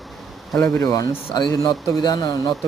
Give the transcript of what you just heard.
Hello everyone's, আজি ণত্ব বিধান।